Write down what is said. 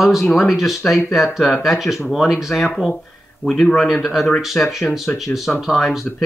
Closing, let me just state that that's just one example. We do run into other exceptions, such as sometimes the